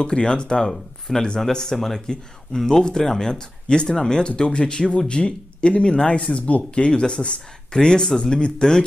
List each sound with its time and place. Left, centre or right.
0.0 s speech: left
0.6 s speech: centre